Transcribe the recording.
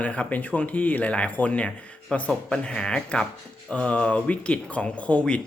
นะครับเป็นช่วงที่หลายๆ คนเนี่ยประสบปัญหากับ วิกฤตของโควิด